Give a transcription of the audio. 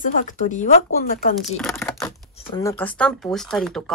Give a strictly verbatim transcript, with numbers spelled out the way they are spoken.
ファクトリーはこんな感じ。ちょっとなんかスタンプ押したりとか。